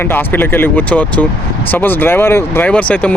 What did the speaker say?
అంటే హాస్పిటల్కి వెళ్ళి కూర్చోవచ్చు. సపోజ్ డ్రైవర్స్ అయితే.